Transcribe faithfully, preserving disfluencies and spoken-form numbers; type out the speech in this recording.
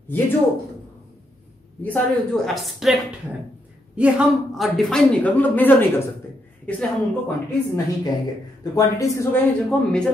ये जो ये सारे जो एब्स्ट्रैक्ट हैं ये हम डिफाइन नहीं कर, मतलब मेजर नहीं कर सकते, इसलिए हम उनको क्वांटिटीज नहीं कहेंगे। तो क्वांटिटीज किसको कहेंगे? जिनको हम मेजर।